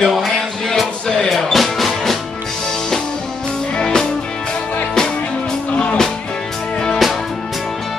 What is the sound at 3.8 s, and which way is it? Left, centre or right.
Music, centre.